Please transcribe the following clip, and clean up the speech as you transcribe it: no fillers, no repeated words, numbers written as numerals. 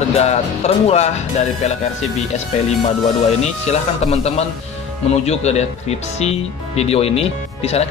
Harga termurah dari pelek RCB SP522 ini, silahkan teman-teman menuju ke deskripsi video ini. Di sana.